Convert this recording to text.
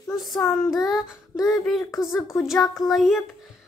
Sandığı bir kızı kucaklayıp.